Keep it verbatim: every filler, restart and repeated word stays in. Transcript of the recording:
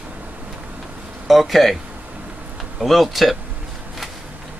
Okay, a little tip.